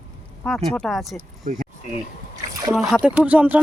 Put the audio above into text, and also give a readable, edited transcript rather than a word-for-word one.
5-6টা আছে। তোমার হাতে খুব যন্ত্রণা।